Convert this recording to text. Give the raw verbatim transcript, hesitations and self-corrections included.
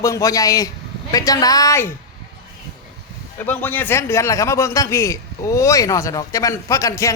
เบิ่งพ่อใหญ่เป็นจังได ไปเบิ่งพ่อใหญ่แสงเดือนล่ะครับมาเบิ่งทั้งพี่โอ้ยนอสะดอกแต่มันพักกันแข่ง